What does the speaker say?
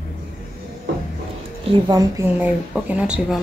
Revamping my, okay, not revamping.